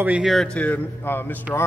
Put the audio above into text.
Over here to Mr.